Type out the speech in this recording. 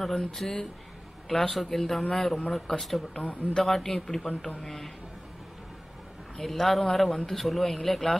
நடந்துச்சு. Class work எழுதாமல் ரொம்ப கஷ்டப்பட்டோம். இந்த வாட்டியும் இப்படி பண்ணிட்டோமே. எல்லாரும் வேறு வந்து சொல்லுவாங்களே கிளாஸ்.